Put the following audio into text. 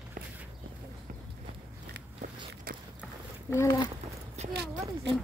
Yalla. Yeah, what is it?